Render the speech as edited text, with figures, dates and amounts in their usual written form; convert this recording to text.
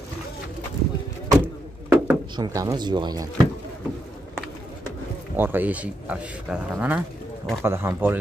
Shumkamiz yo'q ekan. Orqa eshik обшивка lari mana. Orqada ham.